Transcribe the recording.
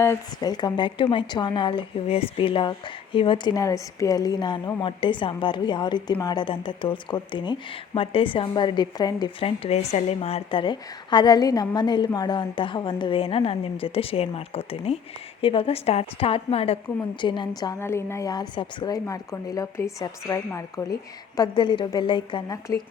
Welcome back to my channel US vlog. ಇವತ್ತಿನ ರೆಸಿಪಿಯಲ್ಲಿ ನಾನು ಮೊಟ್ಟೆ ಸಾಂಬಾರು ಯಾವ ರೀತಿ ಮಾಡೋದಂತ ತೋರಿಸ್ಕೊಡ್ತೀನಿ. ಮೊಟ್ಟೆ ಸಾಂಬಾರು ಡಿಫ್ರೆಂಟ್ ಡಿಫ್ರೆಂಟ್ ವೇಸಲ್ಲಿ ಮಾಡ್ತಾರೆ. ಅದರಲ್ಲಿ ನಮ್ಮನೇಲಿ ಮಾಡುವಂತಹ ಒಂದು ವೇನ ನಾನು ನಿಮ್ಮ ಜೊತೆ ಶೇರ್ ಮಾಡ್ಕೋತೀನಿ. ಇವಾಗ ಸ್ಟಾರ್ಟ್ ಮಾಡೋಕ್ಕೂ ಮುಂಚೆ ನನ್ನ ಚಾನಲಿನ ಯಾರು ಸಬ್ಸ್ಕ್ರೈಬ್ ಮಾಡ್ಕೊಂಡಿಲ್ಲೋ ಪ್ಲೀಸ್ ಸಬ್ಸ್ಕ್ರೈಬ್ ಮಾಡ್ಕೊಳ್ಳಿ. ಪಕ್ಕದಲ್ಲಿರೋ ಬೆಲ್ಲೈಕನ್ನ ಕ್ಲಿಕ್.